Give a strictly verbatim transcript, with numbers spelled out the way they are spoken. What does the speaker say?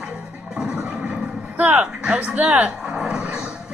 Ha! How's that?